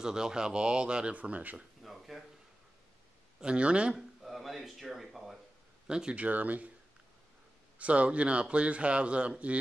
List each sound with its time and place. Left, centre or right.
0.0 s speech: centre
1.1 s speech: right
1.8 s a sound: centre
3.3 s speech: right
3.9 s speech: centre
5.9 s speech: centre
6.1 s speech: right
7.8 s speech: right